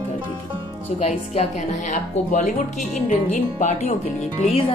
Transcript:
कर दी थी। So guys, क्या कहना है आपको बॉलीवुड की इन रंगीन पार्टियों के लिए? प्लीज।